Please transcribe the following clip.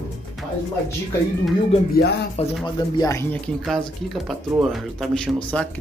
Mais uma dica aí do Will Gambiarra, fazendo uma gambiarrinha aqui em casa aqui, que a patroa já tá mexendo o saco, que